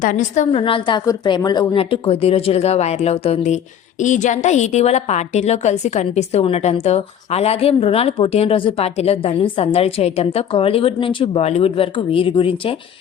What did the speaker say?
ధనుష్తో మృణాల్ ఠాకూర్ ప్రేమలో ఉన్నట్టు కొద్ది రోజులుగా వైరల్ అవుతోంది. ఈ జంట ఇటీవల పార్టీల్లో కలిసి కనిపిస్తూ ఉండటంతో, అలాగే మృణాల్ పుట్టినరోజు పార్టీలో ధనుష్ సందడి చేయటంతో కోలీవుడ్ నుంచి బాలీవుడ్ వరకు వీరి గురించే.